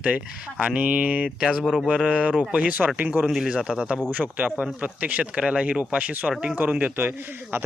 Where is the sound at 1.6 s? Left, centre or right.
Centre.